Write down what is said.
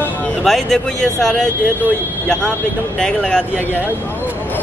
तो भाई देखो ये सारे जो है तो यहाँ पे एकदम टैग लगा दिया गया है।